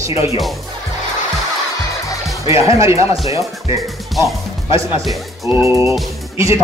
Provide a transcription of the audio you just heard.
싫어요. 왜 할 말이 남았어요? 네. 말씀하세요. 이제.